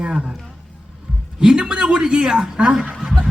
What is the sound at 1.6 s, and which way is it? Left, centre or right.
A man's voice, right.